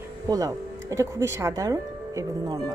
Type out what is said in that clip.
পোলাও। এটা খুবই সাধারণ এবং নর্মাল।